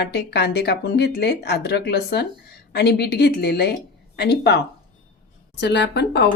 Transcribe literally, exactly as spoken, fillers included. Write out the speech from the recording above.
टमाटे, कांदे कापून घेतलेत, अद्रक, लसण आणि बीट घेतलेलं आहे आणि पाव. चला, आपण पाव.